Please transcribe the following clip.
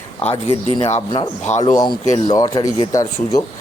আজকের দিনে আপনার ভালো অঙ্কের লটারি জেতার সুযোগ।